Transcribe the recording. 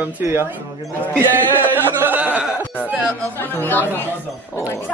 From too, yeah. Yeah, you know that. The okonomiyaki. Oh.